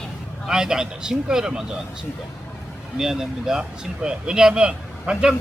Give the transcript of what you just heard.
아니다, 아니다. cinque를 먼저 가자. Cinque. 미안합니다. Cinque. 왜냐하면 간장.